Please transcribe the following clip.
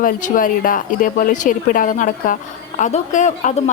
വലിച്ചു വാരിയിടുക, ഇതേപോലെ ചെരുപ്പിടാതെ നടക്കുക, അതൊക്കെ അത്.